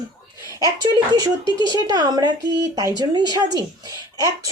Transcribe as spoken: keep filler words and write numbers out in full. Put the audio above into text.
Actually কি সত্যি কি সেটা আমরা কি তাই জন্যই সাজি?